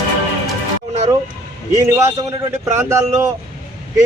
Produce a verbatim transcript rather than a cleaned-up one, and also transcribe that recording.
ఉన్నారు. ఈ నివాసం ఉన్నటువంటి ప్రాంతాల్లో.